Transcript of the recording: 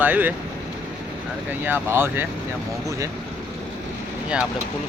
આવ્યું છે, કારણ કે અહીંયા ભાવ છે, ત્યાં મોંઘું છે. અહીંયા આપણે ફૂલ.